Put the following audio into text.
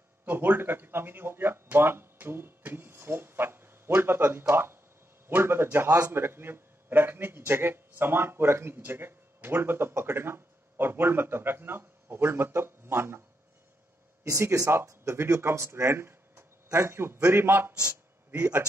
तो होल्ड का कितना मीनिंग हो गया? 1 2 3 4 5। होल्ड मतलब अधिकार, होल्ड मतलब जहाज में रखने की जगह, सामान को रखने की जगह, होल्ड मतलब पकड़ना, और होल्ड मतलब रखना, और होल्ड मतलब मानना। इसी के साथ the video comes to end. Thank you very much.